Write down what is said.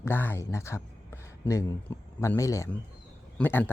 ได้นะครับ 1 มันไม่แหลม ไม่อันต